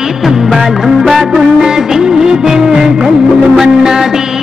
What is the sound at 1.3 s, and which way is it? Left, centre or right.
Music of bollywood, centre.